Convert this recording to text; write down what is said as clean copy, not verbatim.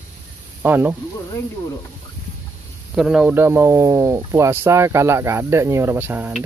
Anu, karena udah mau puasa, kala' kadâ' nyèyor pasan.